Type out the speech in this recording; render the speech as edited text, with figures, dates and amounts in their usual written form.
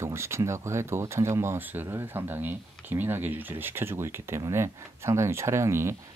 이동을 시킨다고 해도 천장 바운스를 상당히 기민하게 유지를 시켜주고 있기 때문에 상당히 촬영이